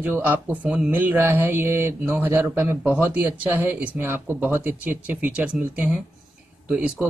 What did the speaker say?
जो आपको फ़ोन मिल रहा है ये 9000 रुपये में बहुत ही अच्छा है। इसमें आपको बहुत अच्छे अच्छे फीचर्स मिलते हैं, तो इसको।